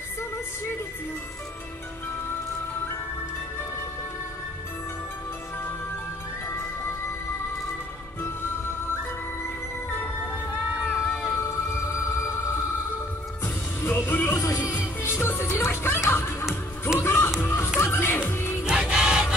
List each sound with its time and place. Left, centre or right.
8.2 s music: left
9.8 s music: left
10.7 s run: centre
11.3 s music: left
13.7 s music: left
18.6 s music: centre